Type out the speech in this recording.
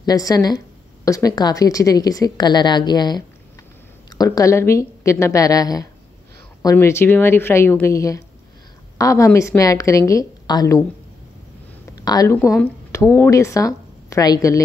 लहसुन है उसमें काफ़ी अच्छी तरीके से कलर आ गया है और कलर भी कितना प्यारा है और मिर्ची भी हमारी फ्राई हो गई है। अब हम इसमें ऐड करेंगे आलू। आलू को हम थोड़े सा फ्राई कर लेंगे।